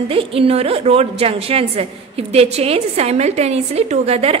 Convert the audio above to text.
இன்னொரு road junctions. If they change simultaneously together.